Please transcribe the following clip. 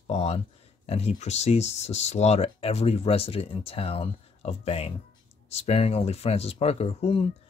Spawn, and he proceeds to slaughter every resident in town of Bane, sparing only Francis Parker, whom